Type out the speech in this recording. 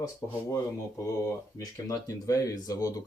Зараз поговоримо про міжкімнатні двері з заводу.